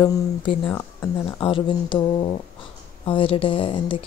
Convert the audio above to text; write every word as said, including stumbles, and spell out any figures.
പിന്നെ എന്താണ് അരബിന്ദോ അവരുടെ എന്തൊക്കെയോ.